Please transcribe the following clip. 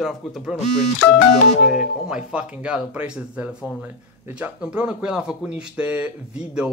Am făcut împreună cu el niște video pe... Oh my fucking god, oprește-te telefonule. Deci împreună cu el am făcut niște video.